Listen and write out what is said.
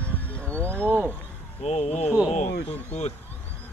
오. 오, good, good.